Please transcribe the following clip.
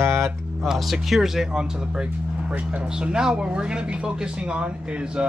That secures it onto the brake pedal. So now what we're going to be focusing on is